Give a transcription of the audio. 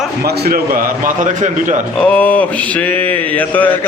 মাক্সি রৌগা। আর মাথা দেখছেন দুইটার? ও সে এত।